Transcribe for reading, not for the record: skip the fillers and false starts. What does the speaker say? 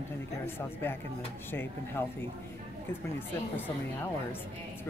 To get ourselves back into shape and healthy, because when you sit for so many hours, it's